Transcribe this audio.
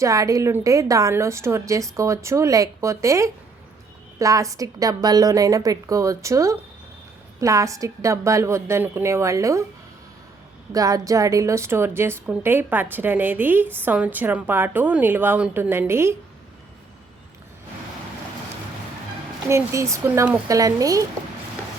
జాడీలు ఉంటే దానిలో స్టోర్ చేసుకోవచ్చు, లేకపోతే ప్లాస్టిక్ డబ్బాల్లోనైనా పెట్టుకోవచ్చు. ప్లాస్టిక్ డబ్బాలు వద్దనుకునే వాళ్ళు గాజు జాడీలో స్టోర్ చేసుకుంటే పచ్చడి అనేది సంవత్సరం పాటు నిల్వ ఉంటుందండి. నేను తీసుకున్న ముక్కలన్నీ.